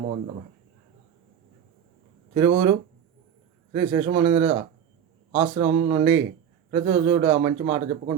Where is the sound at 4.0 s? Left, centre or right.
Centre.